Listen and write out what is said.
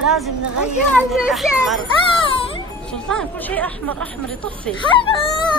لازم نغير من الأحمر. سلطان كل شيء أحمر أحمر يطفي.